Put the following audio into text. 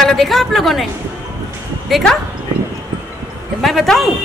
देखा आप लोगों ने? देखा? मैं बताऊं?